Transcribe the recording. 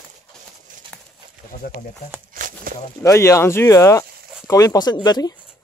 Là, il est rendu à combien de pourcents de batterie?